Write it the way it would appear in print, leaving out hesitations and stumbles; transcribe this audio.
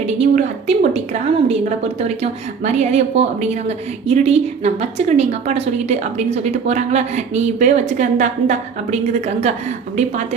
நீ ஒரு அத்திம்பட்டி கிராமம் எங்களை பொறுத்த வரைக்கும், மரியாதையை போ அப்படிங்கிறாங்க. இருடி நான் வச்சுக்கிறேன் எங்கள் அப்பாட்ட சொல்லிக்கிட்டு அப்படின்னு சொல்லிட்டு போகிறாங்களா. நீ இப்போ வச்சுக்க, இந்தா இந்தா அப்படிங்குது கங்கா. அப்படியே பார்த்து.